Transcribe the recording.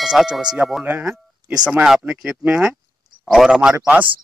प्रसाद चौरसिया बोल रहे हैं। इस समय अपने खेत में हैं और हमारे पास।